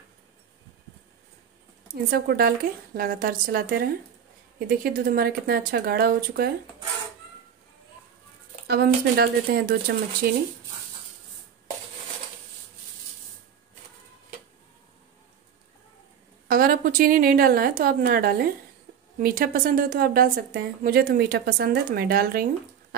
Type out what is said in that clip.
इन सबको डाल के लगातार चलाते रहें। ये देखिए दूध हमारा कितना अच्छा गाढ़ा हो चुका है। अब हम इसमें डाल देते हैं 2 चम्मच चीनी। अगर आपको चीनी नहीं डालना है तो आप ना डालें, मीठा पसंद हो तो आप डाल सकते हैं। मुझे तो मीठा पसंद है तो मैं डाल रही हूँ।